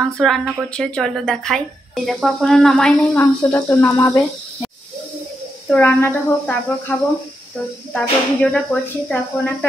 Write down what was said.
মাংস রান্না করছে, চলো দেখাই। এই দেখো এখনো নামাই নাই মাংসটা, তো নামাবে। তো রান্নাটা হোক তারপর খাবো। তো তারপর ভিডিওটা করছি। তো এখন একটা।